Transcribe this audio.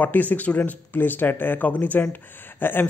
46 students placed at Cognizant.